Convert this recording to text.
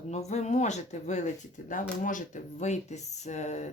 Но ви можете вилетіти, да? Ви можете вийти з